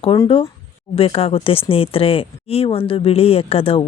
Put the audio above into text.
ಕೊಂಡು ಹೋಗಬೇಕಾಗುತ್ತೆ ಸ್ನೇಹಿತರೆ. ಈ ಒಂದು ಬಿಳಿ ಎಕ್ಕದ.